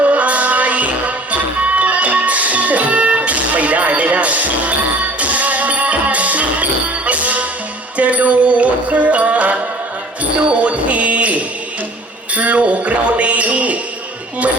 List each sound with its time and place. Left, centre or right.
0.0 s music: right